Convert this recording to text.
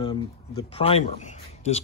The primer. This